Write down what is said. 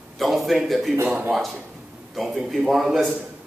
Don't think that people aren't watching. Don't think people aren't listening.